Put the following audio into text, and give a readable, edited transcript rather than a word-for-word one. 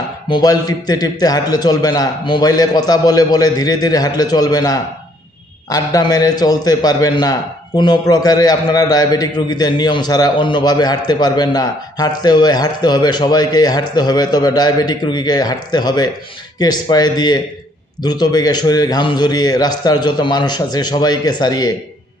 Mobile টিপতে টিপতে হাঁটলে চলবে না, মোবাইলে কথা বলে বলে ধীরে ধীরে হাঁটলে চলবে না, আড্ডা মেরে চলতে পারবেন না। কোনো প্রকারে আপনারা ডায়াবেটিক রোগীদের নিয়ম ছাড়া অন্যভাবে হাঁটতে পারবেন না। হাঁটতে হবে, হাঁটতে হবে, সবাইকেই হাঁটতে হবে, তবে ডায়াবেটিক রোগীকে হাঁটতে হবে কেস পায়ে দিয়ে, দ্রুত বেগে শরীর ঘাম ঝরিয়ে, রাস্তার যত মানুষ আছে সবাইকে ছাড়িয়ে।